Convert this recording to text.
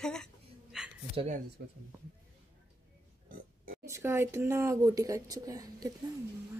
चले इसको। इसका इतना गोटी कट चुका है, कितना।